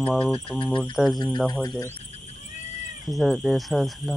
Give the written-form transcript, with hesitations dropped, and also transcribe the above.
मारूँ तो मुर्दा ज़िंदा हो जाए। हज़रत ईसा।